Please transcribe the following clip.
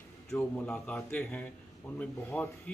जो मुलाकातें हैं उनमें बहुत ही।